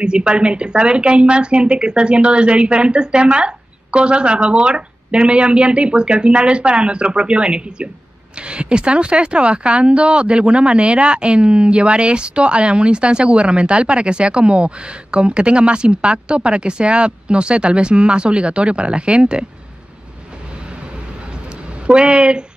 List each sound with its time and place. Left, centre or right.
0.0 s speech: right
21.8 s speech: right